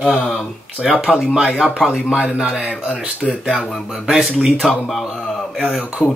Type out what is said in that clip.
So y'all probably might have not have understood that one, but basically he talking about LL Cool.